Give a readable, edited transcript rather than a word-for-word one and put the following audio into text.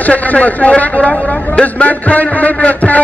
Shay'an madhkura. Does mankind remember a time?